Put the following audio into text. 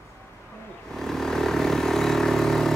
(no speech)